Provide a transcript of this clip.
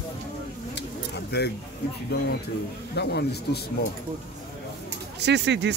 I beg, if you don't want to, that one is too small. See this.